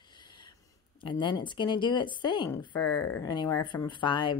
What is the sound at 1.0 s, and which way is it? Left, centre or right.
Speech, centre.